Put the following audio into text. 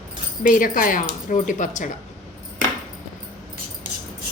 బీరకాయ రోటి పచ్చడి.